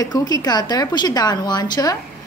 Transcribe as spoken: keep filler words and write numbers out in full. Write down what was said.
The cookie cutter, push it down, one, two.